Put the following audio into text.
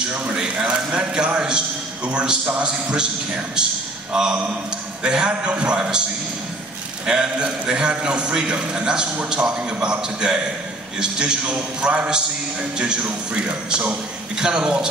Germany, and I met guys who were in Stasi prison camps. They had no privacy, and they had no freedom, and that's what we're talking about today, is digital privacy and digital freedom. So it kind of all